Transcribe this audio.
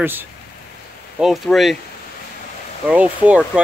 Here's 03 or 04.